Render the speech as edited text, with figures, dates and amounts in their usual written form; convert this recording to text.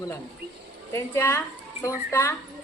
मुलांना त्यांच्या संस्था.